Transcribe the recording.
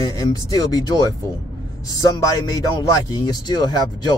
and still be joyful. Somebody may don't like you and you still have joy.